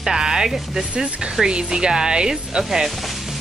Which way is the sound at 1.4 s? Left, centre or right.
Right.